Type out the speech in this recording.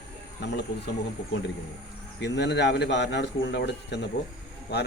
നമ്മൾ പൊതുസമൂഹം പൊയ്ക്കൊണ്ടിരിക്കുന്നത്. ഇന്ന് തന്നെ രാവിലെ വാരനാട് സ്കൂളിന്റെ അവിടെ ചെന്നപ്പോൾ.